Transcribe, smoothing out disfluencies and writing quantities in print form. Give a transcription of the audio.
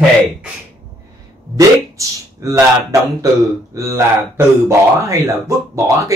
Take. Ditch là động từ là từ bỏ hay là vứt bỏ cái.